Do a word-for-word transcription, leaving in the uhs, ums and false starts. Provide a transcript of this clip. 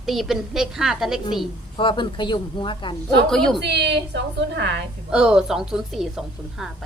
ตีเป็นเลขห้ากับเลขสี่ เพราะว่าเพิ่นขยุ่มหัวกัน โอ้ขยุ่ม สี่สองศูนย์หายสิ เออสองศูนย์สี่สองศูนย์ห้าไป